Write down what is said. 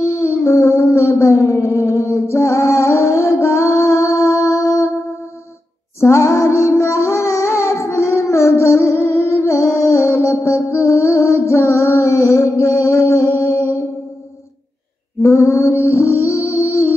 में बढ़ जाएगा, सारी महफिल में जलवे लपक जाएंगे। नूर ही।